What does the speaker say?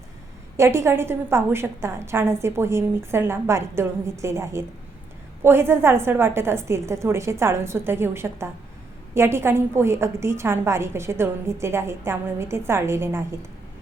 या ठिकाणी तुम्ही पाहू शकता, छान असे पोहे मी मिक्सरला बारीक दळून घेतलेले आहेत. पोहे जर जाडसर वाटत असतील तर थोडेसे चाळूनसुद्धा घेऊ शकता. या ठिकाणी मी पोहे अगदी छान बारीक असे दळून घेतलेले आहेत, त्यामुळे मी ते चाळलेले नाहीत.